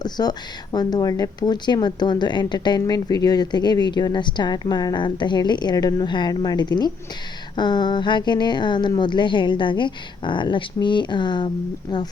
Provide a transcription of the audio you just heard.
So ಒಂದು ಒಳ್ಳೆ ಪೂಜೆ ಮತ್ತು ಒಂದು ಎಂಟರ್ಟೈನ್ಮೆಂಟ್ ವಿಡಿಯೋ ಜೊತೆಗೆ ವಿಡಿಯೋನ ಸ್ಟಾರ್ಟ್ ಮಾಡೋಣ ಅಂತ ಹೇಳಿ ಎರಡನ್ನೂ ಆ್ಯಡ್ ಮಾಡಿದ್ದೀನಿ. ಹಾಗೆಯೇ ನಾನು ಮೊದಲೇ ಹೇಳ್ದಾಗೆ ಲಕ್ಷ್ಮೀ.